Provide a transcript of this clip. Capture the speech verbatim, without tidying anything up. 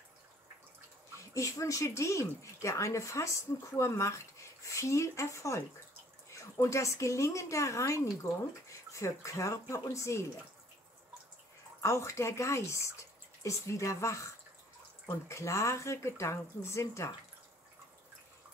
Ich wünsche dem, der eine Fastenkur macht, viel Erfolg und das Gelingen der Reinigung für Körper und Seele. Auch der Geist ist wieder wach und klare Gedanken sind da.